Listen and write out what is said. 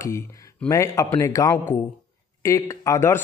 कि मैं अपने गांव को एक आदर्श।